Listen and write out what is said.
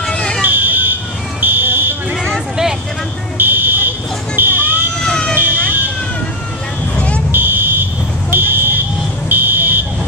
Ve.